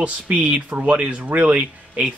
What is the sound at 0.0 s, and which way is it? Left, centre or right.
Speech, right.